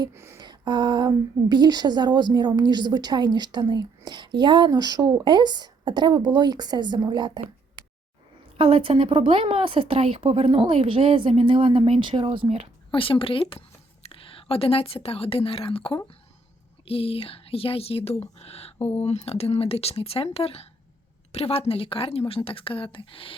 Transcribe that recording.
Більше за розміром, ніж звичайні штани. Я ношу S, а треба було XS замовляти. Але це не проблема, сестра їх повернула і вже замінила на менший розмір. Усім привіт! 11 година ранку, і я їду у один медичний центр, приватна лікарня, можна так сказати.